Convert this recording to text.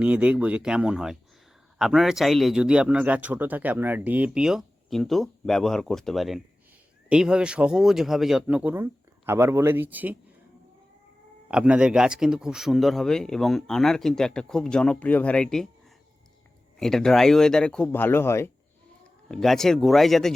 নিয়ে দেখব যে কেমন হয়। আপনারা চাইলে যদি আপনার গাছ ছোট থাকে আপনারা ডিএপিও কিন্তু ব্যবহার করতে পারেন। এইভাবে সহজভাবে যত্ন করুন। আবার বলে দিচ্ছি, আপনাদের গাছ কিন্তু খুব সুন্দর হবে। এবং আনার কিন্তু একটা খুব জনপ্রিয় ভ্যারাইটি, এটা ড্রাই ওয়েদারে খুব ভালো হয়। গাছের গোড়ায় যাতে